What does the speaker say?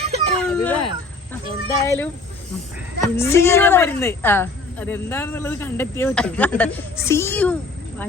എന്തായാലും മരുന്ന് അതെന്താണെന്നുള്ളത് കണ്ടെത്തിയേ പറ്റൂ. See you.